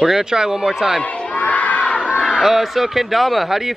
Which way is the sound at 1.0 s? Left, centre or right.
Left.